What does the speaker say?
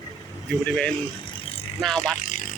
อยู่บริเวณ หน้าวัด